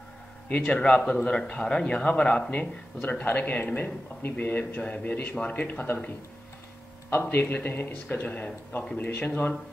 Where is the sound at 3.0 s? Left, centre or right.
Left.